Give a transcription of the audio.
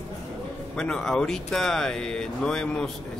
Bueno, ahorita no hemos